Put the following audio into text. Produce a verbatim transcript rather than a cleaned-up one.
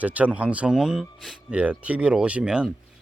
제천 황성훈 예, 티비로 오시면.